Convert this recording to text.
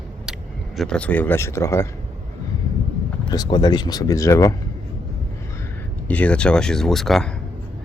Że pracuję w lesie trochę. Że składaliśmy sobie drzewo. Dzisiaj zaczęła się zwózka.